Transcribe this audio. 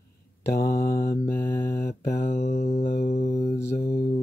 Dame Bellozo.